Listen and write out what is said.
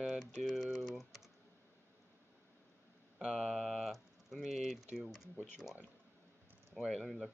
Gonna do, let me do which one. Wait, let me look.